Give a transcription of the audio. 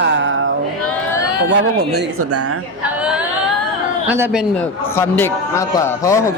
ผมว่าพวกผมสนิทสุดนะ น่าจะเป็นแบบความเด็กมากกว่า เพราะว่าผม